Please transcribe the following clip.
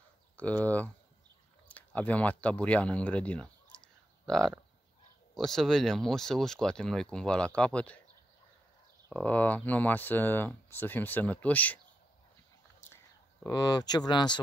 Că avem atâta buriană în grădină. Dar o să vedem, o să o scoatem noi cumva la capăt. Numai să fim sănătoși. Ce vreau să